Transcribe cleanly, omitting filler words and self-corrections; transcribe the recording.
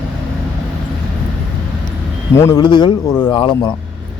3 விழுதுகள், ஒரு ஆலமரம்.